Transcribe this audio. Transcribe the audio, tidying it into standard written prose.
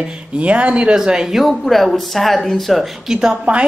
यहाँनिर चाहिँ यो कुरा उत्साह दिन्छ कि तपाईँ।